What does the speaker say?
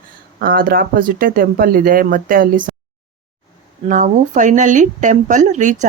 ಅದ್ರ ಆಪೋಸಿಟೇ ಟೆಂಪಲ್ ಇದೆ. ಮತ್ತೆ ಅಲ್ಲಿ ನಾವು finally temple reach.